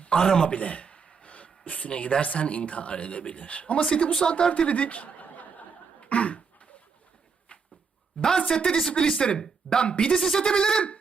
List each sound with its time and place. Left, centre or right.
0.1 s a woman's voice: centre
0.5 s speech: left
3.8 s a woman's voice: left
4.7 s snicker: left
6.0 s throat clearing: left
8.2 s a woman's voice: centre
9.4 s speech: centre
9.8 s a woman's voice: left
10.2 s speech: centre
10.4 s a woman's voice: centre